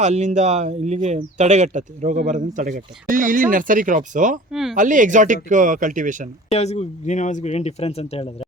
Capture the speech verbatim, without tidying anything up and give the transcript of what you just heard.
ಅಲ್ಲಿಂದ ಇಲ್ಲಿಗೆ ತಡೆಗಟ್ಟತ್ತೆ, ರೋಗ ಬರೋದನ್ನ ತಡೆಗಟ್ಟತ್ತೆ. ಇಲ್ಲಿ ಇಲ್ಲಿ ನರ್ಸರಿ ಕ್ರಾಪ್ಸು, ಹ್ಮ್. ಅಲ್ಲಿ exotic cultivation. Green ಹೌಸ್ಗೂ ಏನು ಡಿಫ್ರೆನ್ಸ್ ಅಂತ ಹೇಳಿದ್ರೆ.